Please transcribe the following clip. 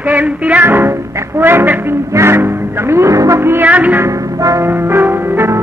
Sentirá después de pinchar lo mismo que a mí.